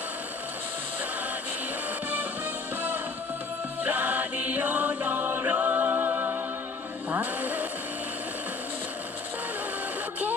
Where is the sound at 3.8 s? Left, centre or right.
Right.